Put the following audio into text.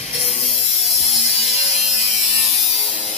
(no speech)